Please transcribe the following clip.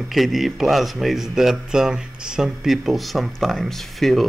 KDE Plasma is that some people sometimes feel